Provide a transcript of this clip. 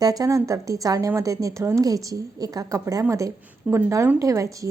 त्याच्यानंतर ती चाळणीमध्ये निथळून घ्यायची, एका कपड्यामध्ये गुंडाळून ठेवायची.